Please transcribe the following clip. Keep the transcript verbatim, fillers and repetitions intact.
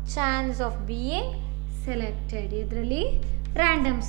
Chance of being selected ಇದರಲ್ಲಿ random.